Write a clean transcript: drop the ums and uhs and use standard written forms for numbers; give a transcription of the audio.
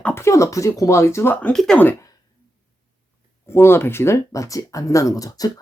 아프기만 아프지 고마워하지도 않기 때문에 코로나 백신을 맞지 않는다는 거죠. 즉